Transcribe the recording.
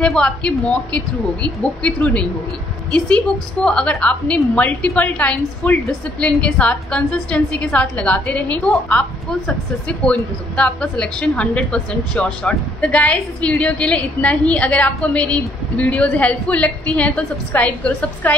है वो आपके मॉक के थ्रू होगी, बुक के थ्रू नहीं होगी। इसी बुक्स को अगर आपने multiple times full discipline के साथ, कंसिस्टेंसी के साथ लगाते रहे तो आपको सक्सेस से कोई नहीं रोक सकता, आपका selection 100% sure shot. तो गाइस इस वीडियो के लिए इतना ही। अगर आपको मेरी वीडियोस हेल्पफुल लगती हैं तो सब्सक्राइब करो। सब्सक्राइब।